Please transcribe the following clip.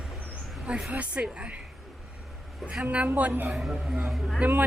วัดพ่อเสือ ทำน้ำมนต์ น้ำมนต์.